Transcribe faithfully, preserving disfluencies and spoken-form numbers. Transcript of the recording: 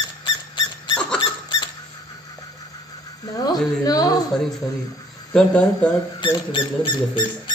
No, Really, really, it's no. funny, it's funny. Turn, turn, turn, turn, turn, let them see your face.